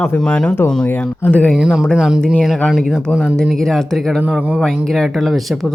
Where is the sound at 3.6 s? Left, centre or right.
Centre.